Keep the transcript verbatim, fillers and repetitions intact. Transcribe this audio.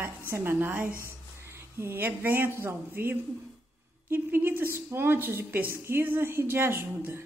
Semanais e eventos ao vivo, infinitas fontes de pesquisa e de ajuda.